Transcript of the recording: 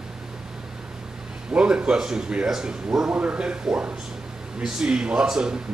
One of the questions we ask is, where were their headquarters? We see lots of